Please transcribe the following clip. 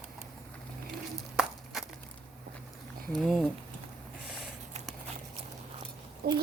นี่